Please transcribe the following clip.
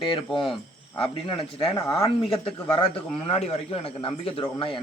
இருப்போம் அப்படின்னு நினச்சிட்டேன். நான் ஆன்மீகத்துக்கு வர்றதுக்கு முன்னாடி வரைக்கும் எனக்கு நம்பிக்கை துரோகம்னா.